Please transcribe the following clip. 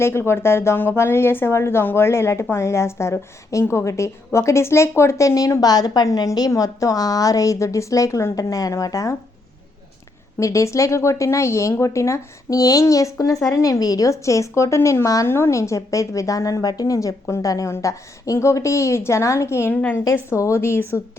లైకులు కొడతారు. దొంగ పనులు చేసేవాళ్ళు దొంగ వాళ్ళు ఇలాంటి పనులు చేస్తారు. ఇంకొకటి, ఒక డిస్లైక్ కొడితే నేను బాధపడనండి, మొత్తం 6-5 డిస్లైక్లు ఉంటున్నాయి అనమాట. మీరు డిస్లైక్లు కొట్టినా ఏం కొట్టినా నేను ఏం చేసుకున్నా సరే నేను వీడియోస్ చేసుకోవటం నేను మానను. నేను చెప్పే విధానాన్ని బట్టి నేను చెప్పుకుంటానే ఉంటా. ఇంకొకటి, జనాలకి ఏంటంటే సోది సుత్తి.